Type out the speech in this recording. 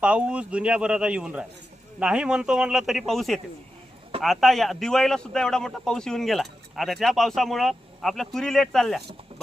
पाऊस दुनियाभराचा येऊन राहिला, नाही म्हणतो म्हणलं तरी पाऊस येते. आता या दिवाळीला सुद्धा एवढा मोठा पाऊस येऊन गेला. आता त्या पावसामुळं आपल्या तुरी लेट चालल्या.